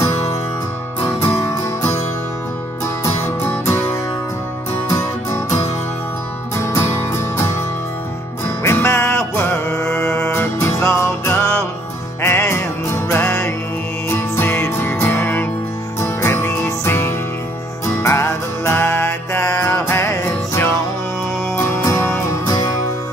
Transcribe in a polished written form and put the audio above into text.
When my work is all done and the race is run, let me see by the light thou hast shown.